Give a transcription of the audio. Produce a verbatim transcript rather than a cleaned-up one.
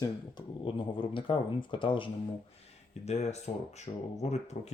Одного виробника, він в каталожному йде сорок, що говорить про